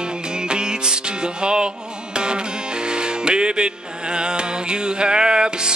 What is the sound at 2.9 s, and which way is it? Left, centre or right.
Music, right.